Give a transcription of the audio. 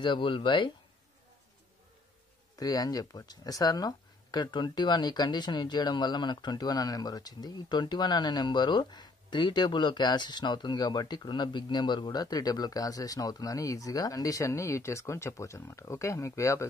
Divisible by 3 అని చెప్పొచ్చు. Yes are no? ఇక్కడ 21 ఈ కండిషన్ యూజ్ చేయడం వల్ల మనకు 21 అనే నెంబర్ వచ్చింది. ఈ 21 అనే నెంబరు 3 టేబుల్లో క్యాన్సిలేషన్ అవుతుంది కాబట్టి ఇక్కడ ఉన్న బిగ్ నెంబర్ కూడా 3 టేబుల్లో క్యాన్సిలేషన్ అవుతుందని ఈజీగా కండిషన్ని యూజ్ చేసుకొని చెప్పొచ్చు అనమాట. ఓకే, మీకు వే ఆఫ్.